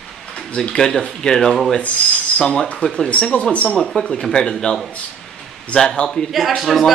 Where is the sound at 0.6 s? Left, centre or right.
Centre.